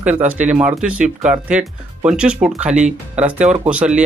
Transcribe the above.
करीत असलेली Maruti Swift car थेट 25 फूट खाली रस्त्यावर कोसळली.